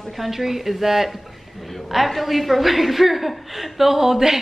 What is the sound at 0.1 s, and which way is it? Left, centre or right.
A woman's voice, centre.